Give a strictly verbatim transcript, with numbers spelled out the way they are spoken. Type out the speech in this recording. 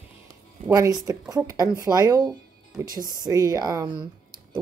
One is the Crook and Flail, which is the, um, the